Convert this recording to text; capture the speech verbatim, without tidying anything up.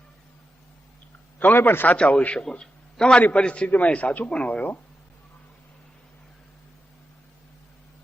તમે પણ સાચા હોઈ શકો છો, તમારી પરિસ્થિતિમાં એ સાચું પણ હોય હો.